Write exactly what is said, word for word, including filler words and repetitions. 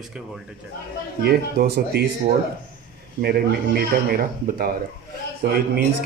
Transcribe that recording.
इसके voltage check, ये दो सौ तीस वोल्ट मेरे मीटर मेरा बता रहा है। तो it means.